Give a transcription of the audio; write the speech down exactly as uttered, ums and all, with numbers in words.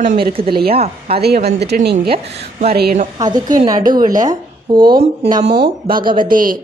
இருக்குது இல்லையா, அதைய வந்துட்டு நீங்கள் வரையணும். அதுக்கு நடுவில் ஓம் நமோ பகவதே.